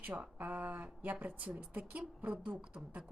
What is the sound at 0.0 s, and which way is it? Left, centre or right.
A woman's voice, right.